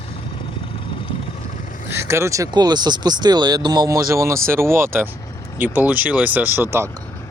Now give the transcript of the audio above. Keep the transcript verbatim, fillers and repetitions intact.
Коротше, колесо спустило, я думав, може, воно сирувате. І вийшло, що так.